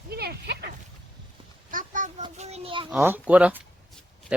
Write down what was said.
Papa, babu ini. Oh, kuat ah.